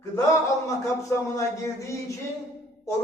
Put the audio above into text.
Gıda alma kapsamına girdiği için.